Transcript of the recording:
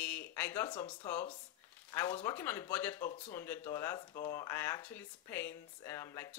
I got some stuffs. I was working on a budget of $200, but I actually spent like